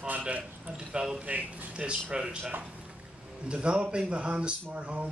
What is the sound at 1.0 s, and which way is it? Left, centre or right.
A man's voice, centre.